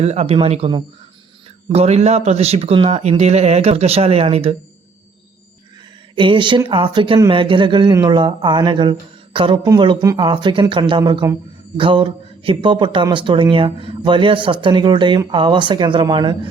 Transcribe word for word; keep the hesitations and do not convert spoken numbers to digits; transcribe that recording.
അഭിമാനിക്കുന്നു. ഗൊറില്ല പ്രദർശിപ്പിക്കുന്ന ഇന്ത്യയിലെ ഏക മൃഗശാലയാണിത്. ഏഷ്യൻ, ആഫ്രിക്കൻ മേഖലകളിൽ നിന്നുള്ള ആനകൾ, കറുപ്പും വെളുപ്പും ആഫ്രിക്കൻ കാണ്ടാമൃഗം, ഗൗർ, ഹിപ്പോപ്പൊട്ടാമസ് തുടങ്ങിയ വലിയ സസ്തനികളുടെയും ആവാസ കേന്ദ്രമാണ്.